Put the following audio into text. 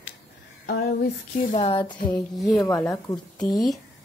और उसके बाद है ये वाला कुर्ती।